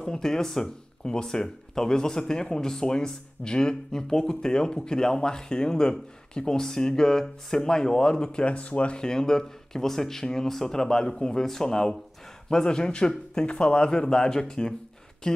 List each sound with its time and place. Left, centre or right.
0.0 s speech: centre; by 8.9 s left
8.9 s speech: centre